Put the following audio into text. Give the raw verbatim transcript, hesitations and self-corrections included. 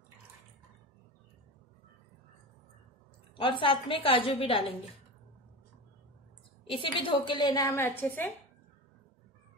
और साथ में काजू भी डालेंगे। इसे भी धो के लेना है हमें अच्छे से।